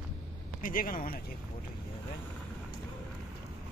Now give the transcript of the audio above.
They're gonna wanna take photo here, right?